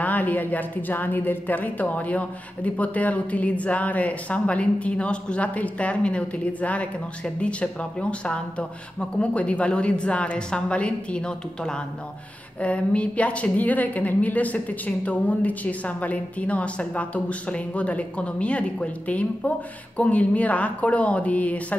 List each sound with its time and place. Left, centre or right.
0.0 s a woman's voice: left